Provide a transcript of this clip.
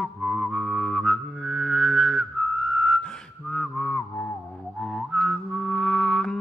(no speech)